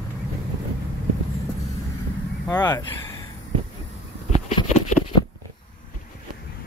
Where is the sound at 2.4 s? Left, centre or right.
Centre.